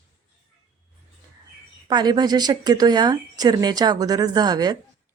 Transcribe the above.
पालेभाज्या शक्यतो ह्या चिरण्याच्या अगोदरच धुवाव्यात.